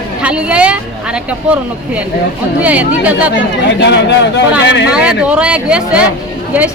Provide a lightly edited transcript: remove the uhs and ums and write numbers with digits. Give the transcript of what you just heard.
খালি গায়ে আর একটা পরন খুঁয়ে এদিকে যা, মায়ে দৌড়ায় গেছে।